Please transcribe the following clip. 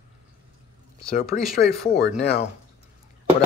So pretty straightforward. Now, what